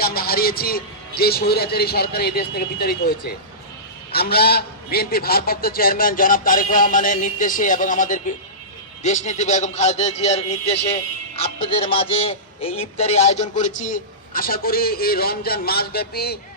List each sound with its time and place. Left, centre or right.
0.0 s a man's voice: left